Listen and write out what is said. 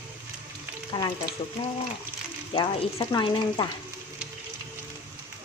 กำลังจะสุกแล้ว เดี๋ยวอีกสักหน่อยนึงจ้ะ